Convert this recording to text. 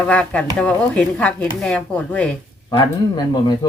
ว่ากันแต่ว่าโอ้เห็นคักเห็นแน่โพดด้วย ฝันแม่นบ่แม่โท